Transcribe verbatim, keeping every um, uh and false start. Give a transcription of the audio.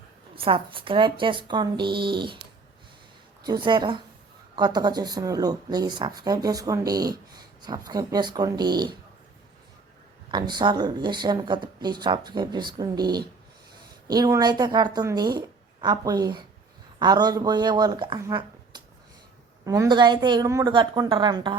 Subscribe చేసుకోండి. చూసారా, కొత్తగా చూస్తున్న వాళ్ళు ప్లీజ్ సబ్స్క్రైబ్ చేసుకోండి, సబ్స్క్రైబ్ చేసుకోండి. అన్నిసార్లు చేశాను కదా, ప్లీజ్ సబ్స్క్రైబ్ చేసుకోండి. ఇరుముడైతే కడుతుంది. ఆ పోయి ఆ రోజు పోయే వాళ్ళకి ఆహా, ముందుగా అయితే ఇడుముడు కట్టుకుంటారంట.